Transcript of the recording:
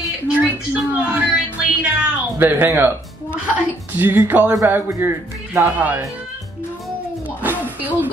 Drink some water and lay down. Babe, hang up. Why? You can call her back when you're not high. No, I don't feel good.